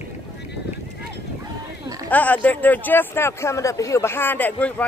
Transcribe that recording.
They're just now coming up the hill behind that group right.